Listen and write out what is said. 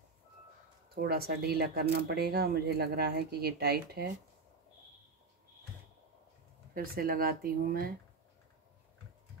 थोड़ा सा ढीला करना पड़ेगा, मुझे लग रहा है कि ये टाइट है। फिर से लगाती हूँ मैं।